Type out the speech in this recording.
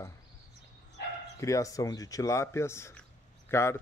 Criação de tilápias, carpa.